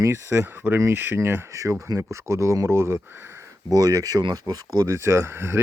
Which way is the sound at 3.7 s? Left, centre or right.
Right.